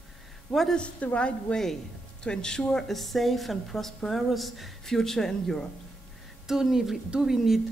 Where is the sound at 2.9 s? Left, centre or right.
Centre.